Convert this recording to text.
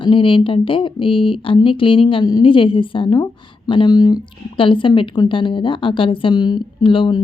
నేనేంటంటే ఈ అన్ని క్లీనింగ్ అన్నీ చేసేసాను. మనం కలసం పెట్టుకుంటాను కదా, ఆ కలసంలో ఉన్న.